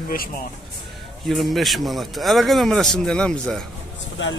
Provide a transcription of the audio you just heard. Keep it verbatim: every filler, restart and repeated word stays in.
iyirmi beş manat. iyirmi beş manatdır. Əlaqə nömrəsini denən bizə. sıfır əlli.